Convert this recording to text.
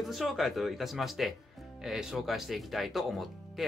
紹介といたしまして、紹介していきたいと思って。